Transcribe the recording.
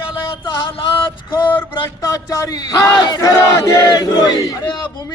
न्यायालयाचा हा लाचखोर भ्रष्टाचारी हाच खरा देशद्रोही. अरे, हा भूमी.